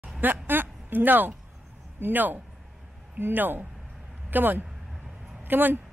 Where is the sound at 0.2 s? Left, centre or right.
Right.